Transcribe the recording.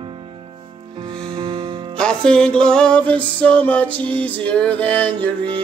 I think love is so much easier than you